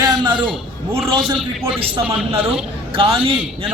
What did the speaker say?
అన్నారు, 3 రోజులకి రిపోర్ట్ ఇస్తామంటున్నారు. కానీ నేను